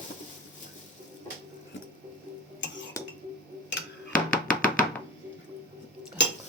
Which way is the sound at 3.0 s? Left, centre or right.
Centre.